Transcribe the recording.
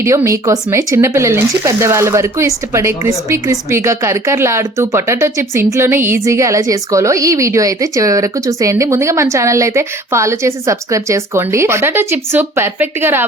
Video మీకోసమే. చిన్నపిల్లల నుంచి పెద్దవాళ్ళ వరకు ఇష్టపడే క్రిస్పీ క్రిస్పీగా కరకరలాడుతూ పొటాటో చిప్స్ ఇంట్లోనే ఈజీగా ఎలా చేసుకోవాలో ఈ వీడియో అయితే చివరి వరకు చూసేయండి. ముందుగా మన ఛానల్ అయితే ఫాలో చేసి సబ్స్క్రైబ్ చేసుకోండి. Potato chips perfect గా.